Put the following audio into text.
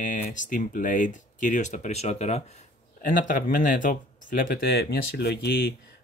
Steam Played, κυρίως τα περισσότερα. Ένα από τα αγαπημένα εδώ βλέπετε μια συλλογή.